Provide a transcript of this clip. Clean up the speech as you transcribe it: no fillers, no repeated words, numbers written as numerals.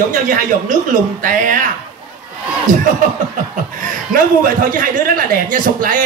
Giống nhau như hai giọt nước lùng tè. Nói vui vậy thôi chứ hai đứa rất là đẹp nha, sụp lại.